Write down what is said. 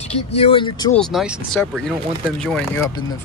To keep you and your tools nice and separate. You don't want them joining you up in the